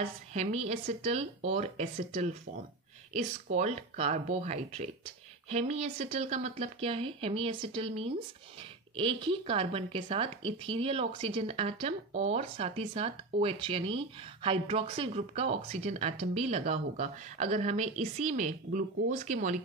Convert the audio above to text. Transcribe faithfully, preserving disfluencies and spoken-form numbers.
Hemiacetal और acetal form is called carbohydrate. Hemiacetal का मतलब क्या है? हेमीएसिटल मीन्स एक ही कार्बन के साथ ethereal oxygen atom और साथ ही साथ OH यानी हाइड्रोक्सिल ग्रुप का ऑक्सीजन एटम भी लगा होगा। अगर हमें इसी में ग्लूकोज के मॉलिक्यूल।